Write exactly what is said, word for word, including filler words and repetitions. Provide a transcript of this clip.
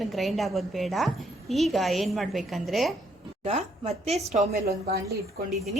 Grind ಆಗೋದು ಬೇಡ. ಈಗ ಏನು ಮಾಡಬೇಕಂದ್ರೆ, ಈಗ ಮತ್ತೆ ಸ್ಟವ್ ಮೇಲೆ ಒಂದು ಬಾಣಲಿ ಇಟ್ಕೊಂಡಿದ್ದೀನಿ.